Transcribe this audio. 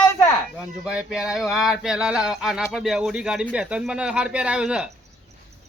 છે. રંજુભાઈ પહેરાયો હાર પેલા, આના પર બે ઓડી ગાડીમાં બે ત્રણ મને હાર પહેરાયો છે.